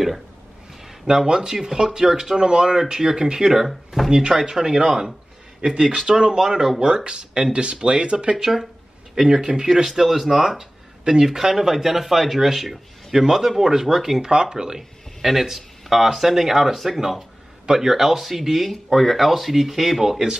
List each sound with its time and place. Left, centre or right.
1.0 s speech: centre
4.6 s speech: centre
8.4 s speech: centre
14.2 s speech: centre
14.8 s speech: centre